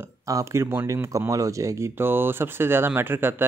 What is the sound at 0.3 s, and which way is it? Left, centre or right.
Speech, right.